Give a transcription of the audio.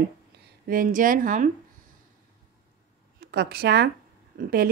व्यंजन हम कक्षा पहली।